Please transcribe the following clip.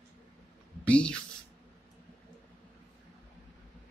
Beef.